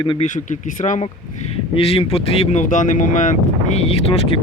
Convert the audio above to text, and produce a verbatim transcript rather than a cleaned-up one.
Більшу кількість рамок, ніж їм потрібно в даний момент, і їх трошки.